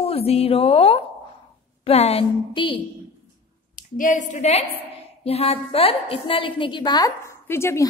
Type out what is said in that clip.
0 20। Dear students, यहाँ पर इतना लिखने के बाद फिर जब यहाँ।